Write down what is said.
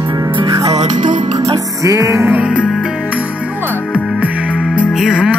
Холодок осенний. И в